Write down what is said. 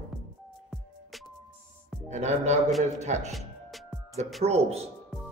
And I'm now going to attach the probes.